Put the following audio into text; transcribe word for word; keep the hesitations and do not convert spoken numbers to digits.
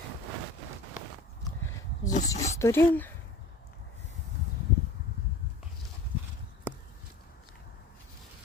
З усіх сторін.